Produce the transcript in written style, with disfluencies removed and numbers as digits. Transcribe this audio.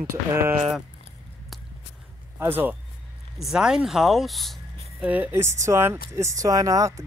Also sein Haus ist zu einer Art.